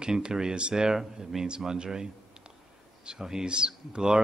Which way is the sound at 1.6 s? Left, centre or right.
Centre.